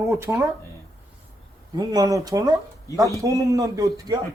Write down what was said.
5천 원? 예. 6만 5천 원? 나 돈 없는데 어떻게?